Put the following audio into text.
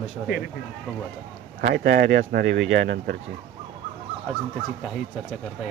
परमेश्वर आहे, बघू आता. काय तयारी असणार आहे विजयानंतरची? अजून त्याची काही चर्चा करता.